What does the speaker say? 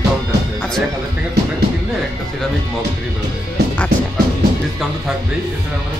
Discount আছে। 1000 টাকার product কিনলে একটা ceramic mug free পাবে। আচ্ছা, ডিসকাউন্ট তো থাকবেই। এছাড়া আমাদের।